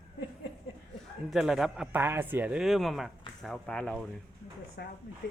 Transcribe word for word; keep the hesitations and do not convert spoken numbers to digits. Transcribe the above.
มันจะระดับอาปาอาเสียเด้อมามักสาวปลาเราเนี่ย มีแต่สาวมีแต่